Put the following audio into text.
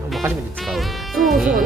もう初めて使う。そうそう。